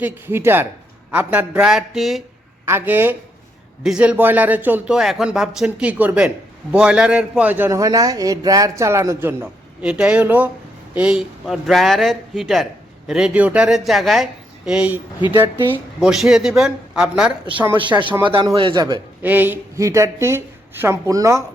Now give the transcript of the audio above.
Heater. আপনার ড্রায়ারটি আগে diesel বয়লারে চলতো, এখন ভাবছেন কি করবেন, বয়লারের প্রয়োজন হয় না এই ড্রায়ার চালানোর জন্য। এটাই হলো এই ড্রায়ারের হিটার। রেডিয়েটরের জায়গায় এই হিটারটি বসিয়ে দিবেন, আপনার সমস্যার সমাধান হয়ে যাবে। এই হিটারটি সম্পূর্ণ।